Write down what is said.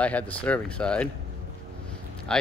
I had the serving side. I